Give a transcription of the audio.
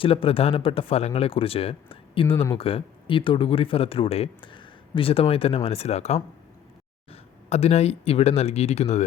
ചില പ്രധാനപ്പെട്ട ഫലങ്ങളെക്കുറിച്ച് ഇന്ന് നമുക്ക് ഈ തൊടുകുറി ഫലത്തിലൂടെ വിശദമായി തന്നെ മനസ്സിലാക്കാം. അതിനായി ഇവിടെ നൽകിയിരിക്കുന്നത്.